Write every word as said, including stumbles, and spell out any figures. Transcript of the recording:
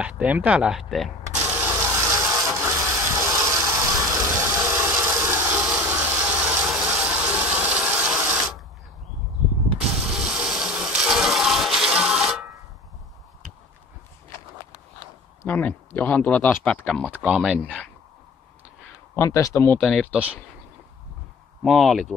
Lähtee mitä lähtee. No niin, johan tuolla taas pätkän matkaa mennään. Vanteesta muuten irtos maali.